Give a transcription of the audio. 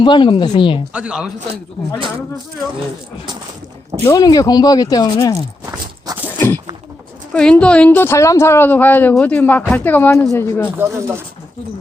공부하는 겁니다, 선생님. 아직 안 오셨다니까 조금. 아직 안 오셨어요? 노는 게 공부하기 때문에. 그 인도 달람사라도 가야 되고 어디 막 갈 데가 많은데 지금.